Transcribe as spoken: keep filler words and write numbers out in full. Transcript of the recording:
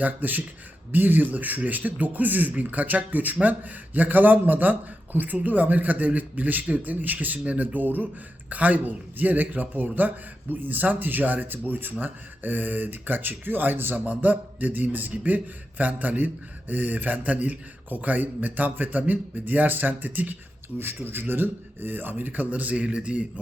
Yaklaşık bir yıllık süreçte dokuz yüz bin kaçak göçmen yakalanmadan kurtuldu ve Amerika Devlet Birleşik Devletleri'nin iç kesimlerine doğru kayboldu diyerek raporda bu insan ticareti boyutuna e, dikkat çekiyor. Aynı zamanda dediğimiz gibi fentanil, e, fentanil, kokain, metamfetamin ve diğer sentetik uyuşturucuların e, Amerikalıları zehirlediği.